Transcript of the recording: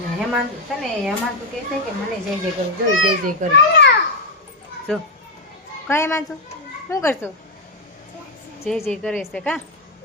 હેમાંશુ છે ને, હેમાંશુ કહે છે કે મને જય જય કરે. જોઈ, જય જય કરે. જો, કઈ હેમાંશુ, શું કરશો? જય જય કરે છે કા?